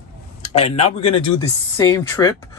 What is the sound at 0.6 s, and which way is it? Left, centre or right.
Speech, centre.